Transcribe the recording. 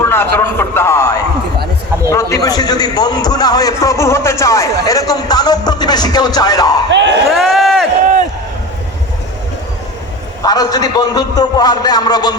আচরণ করতে হয়। প্রতিবেশী যদি বন্ধু না হয়ে প্রভু হতে চায়, এরকম দানব প্রতিবেশী কেউ চায় না। ভারত যদি বন্ধুত্ব উপহার দেয়, আমরা।